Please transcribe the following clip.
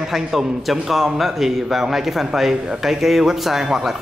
thanhtung.com đó thì vào ngay cái fanpage, cái website hoặc là.